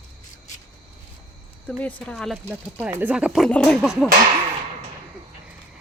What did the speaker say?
तुम्ही सर आला बिला तर पळायला जागा पडणार नाही बाबा.